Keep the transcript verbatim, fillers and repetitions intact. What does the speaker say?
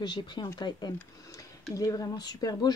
Que j'ai pris en taille M. Il est vraiment super beau.